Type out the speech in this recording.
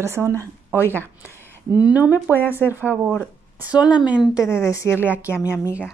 Persona, oiga, no me puede hacer favor solamente de decirle aquí a mi amiga.